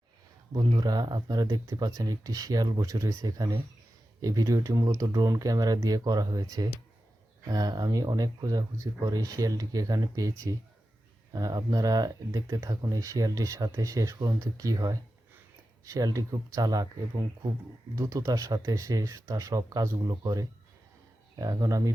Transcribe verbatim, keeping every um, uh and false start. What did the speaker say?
বন্ধুরা, আপনারা দেখতে পাচ্ছেন একটি শিয়াল বসে রয়েছে এখানে। এই ভিডিওটি মূলত ড্রোন ক্যামেরা দিয়ে করা হয়েছে। আমি অনেক খোঁজাখুঁজির পরে এই শিয়ালটিকে এখানে পেয়েছি। আপনারা দেখতে থাকুন এই শিয়ালটির সাথে শেষ পর্যন্ত কি হয়। শিয়ালটি খুব চালাক এবং খুব দ্রুততার সাথে সে তার সব কাজগুলো করে। এখন আমি।